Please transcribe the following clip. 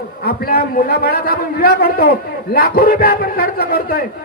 आपल्या मुलाबाळाचा आपण विवाह करतो, लाखो रुपये आपण खर्च करतोय.